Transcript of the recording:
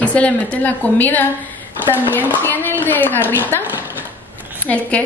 Aquí se le mete la comida. También tiene el de garrita, el que